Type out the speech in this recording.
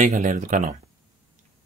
Aí, galera do canal.